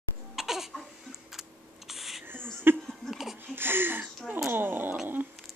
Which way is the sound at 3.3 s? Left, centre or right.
Right.